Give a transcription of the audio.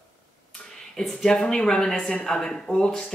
It's definitely reminiscent of an old